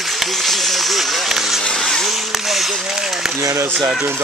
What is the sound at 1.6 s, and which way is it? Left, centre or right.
Vehicle, centre.